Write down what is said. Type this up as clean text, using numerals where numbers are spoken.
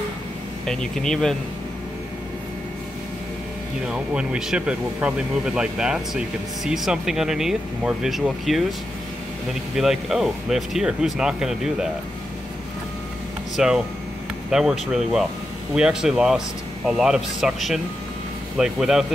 And you can even, you know, when we ship it, we'll probably move it like that so you can see something underneath, more visual cues. And then you can be like, oh, lift here. Who's not going to do that? So that works really well. We actually lost a lot of suction. Like without